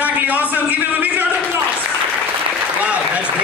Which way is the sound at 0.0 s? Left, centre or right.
Centre.